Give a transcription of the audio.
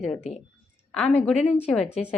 ధృతి. ఆమె గుడి నుంచి వచ్చేసరికి.